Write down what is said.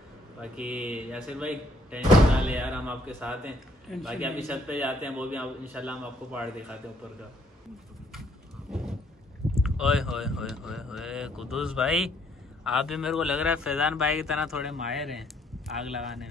बाकी यासिर भाई टेंशन ना ले यार, हम आपके साथ हैं। बाकी अभी छत पे जाते हैं, वो भी इंशाल्लाह हम आपको पहाड़ दिखाते हैं ऊपर का। ओए होए होए होए होए कुद्दूस भाई, आप भी मेरे को लग रहा है फैजान भाई की तरह थोड़े माहिर हैं आग लगाने।